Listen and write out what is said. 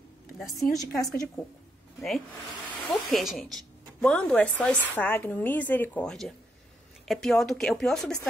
Pedacinhos de casca de coco, né? Por quê, gente? Quando é só esfagno, misericórdia, é pior do que... É o pior substrato.